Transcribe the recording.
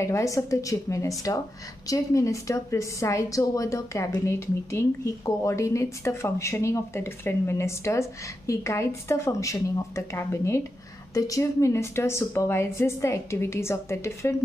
Advice of the Chief Minister. Chief Minister presides over the cabinet meeting. He coordinates the functioning of the different ministers. He guides the functioning of the cabinet. The Chief Minister supervises the activities of the different